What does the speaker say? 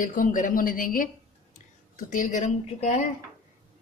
तेल को हम गर्म होने देंगे। तो तेल गर्म हो चुका है।